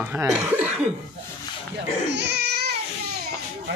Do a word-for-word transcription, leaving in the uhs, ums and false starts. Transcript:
হ্যাঁ।